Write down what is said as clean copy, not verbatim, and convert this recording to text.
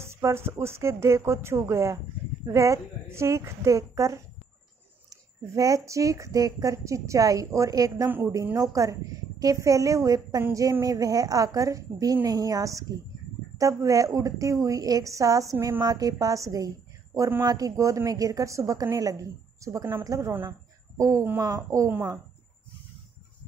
स्पर्श उसके देह को छू गया। वह चीख देखकर चिच्चाई और एकदम उड़ी। नौकर के फैले हुए पंजे में वह आकर भी नहीं आ सकी। तब वह उड़ती हुई एक सांस में माँ के पास गई और माँ की गोद में गिरकर सुबकने लगी। सुबकना मतलब रोना। ओ माँ, ओ माँ।